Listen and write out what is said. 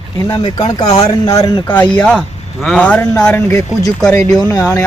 هن ۾ ڪڻڪ هارين نارين ڪائي آ، هارين نارين کي ڪجهه ڪري ڏيو نه هاڻي.